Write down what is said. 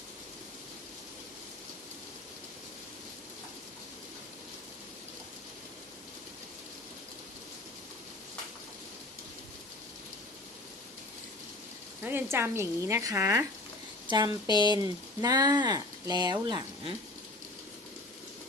นักเรียนจำอย่างนี้นะคะ จำเป็นหน้าแล้วหลัง